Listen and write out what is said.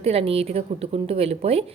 ఇలా నీట్గా కుట్టుకుంటూ వెళ్ళిపోయి.